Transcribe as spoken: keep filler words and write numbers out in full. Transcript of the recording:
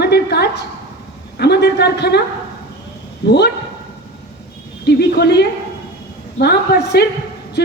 আমাদের কাজ, আমাদের কারখানা, ভোট, टीवी खोलिए, वहां पर सिर्फ।